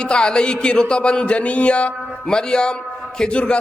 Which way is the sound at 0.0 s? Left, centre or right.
Centre.